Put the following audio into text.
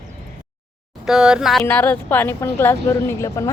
तर नारळाचं पाणी पण ग्लास भरून निघलं पण.